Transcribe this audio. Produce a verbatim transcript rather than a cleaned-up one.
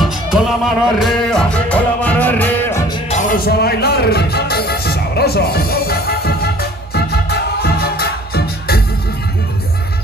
Con la mano arriba, con la mano arriba. Vamos a bailar. Sabroso.